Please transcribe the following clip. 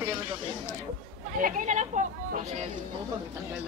Lagay na lang po ako.